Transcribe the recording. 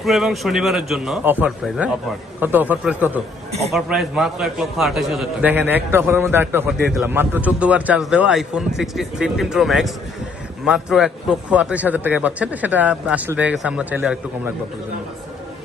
এবং শনিবারের জন্য। অফার প্রাইস, হ্যাঁ? অফার। কত অফার প্রাইস কত? অফার প্রাইস মাত্র 1,28,000 টাকা। দেখেন, একটা অফারের মধ্যে একটা অফার দিয়ে দিলাম। মাত্র 14 বার চার্জ দেওয়া iPhone 15 pro max মাত্র 1,28,000 টাকায় পাচ্ছেন। সেটা আসলে দেখা গেছে আমরা চাইলে আরেকটু কম রাখবো আপনার জন্য।